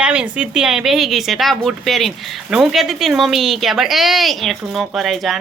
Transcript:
આવીને સીધી અહીં બેસી ગઈ છે કા બૂટ પહેરીને. ને હું કહેતી હતી ને મમ્મી કે આ એ એઠું ન કરાય. જા.